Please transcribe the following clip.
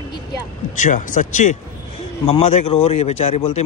गिर गया। अच्छा सच्ची? मम्मा देख रो रही है बेचारी, बोलती।